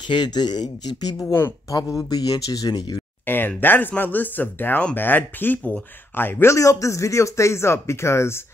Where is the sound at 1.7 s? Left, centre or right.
Left.